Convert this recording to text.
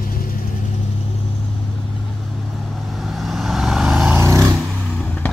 (no speech)